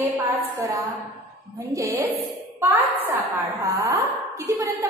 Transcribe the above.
5 करा, म्हणजेच 5चा पाढा कितीपर्यंत?